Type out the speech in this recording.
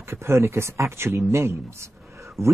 Copernicus actually names.